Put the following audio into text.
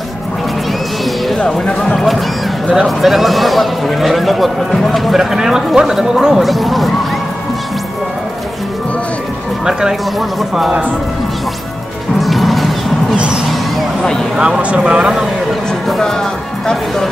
La buena ronda 4. Vete a jugar ronda 4. Buena ronda 4. Pero es que no hay nada más que jugar, vete a jugar con Hugo, vete a jugar con Hugo. Márcala ahí como jugando, por favor. Ah, 1-0 para Brandon.